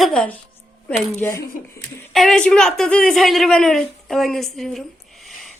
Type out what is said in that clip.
Kadar bence. Evet, şimdi atladığı detayları ben hemen gösteriyorum.